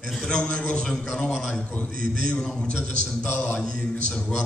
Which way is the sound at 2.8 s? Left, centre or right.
Left.